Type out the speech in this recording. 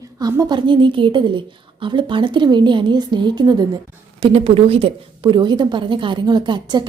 അമ്മ പറഞ്ഞ നീ കേട്ടതില്ലേ, അവള് പണത്തിനു വേണ്ടി അനിയെ സ്നേഹിക്കുന്നതെന്ന്. പിന്നെ പുരോഹിതൻ പറഞ്ഞ കാര്യങ്ങളൊക്കെ അച്ചട്ട.